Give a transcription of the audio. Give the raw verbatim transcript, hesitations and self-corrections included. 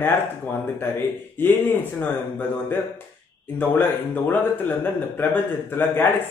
நேரத்துக்கு வந்துட்டாரு. ஏலியன்ஸ் என்பது வந்து இந்த உலக இந்த உலகத்துல இருந்து இந்த பிரபஞ்சத்துல கேலக்ஸி.